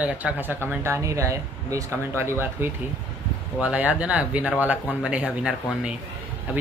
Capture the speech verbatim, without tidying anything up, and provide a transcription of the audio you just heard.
अच्छा खासा कमेंट आ नहीं रहा है, बीस कमेंट वाली बात हुई थी, वो वाला याद है ना, विनर वाला कौन बनेगा विनर कौन नहीं। अभी।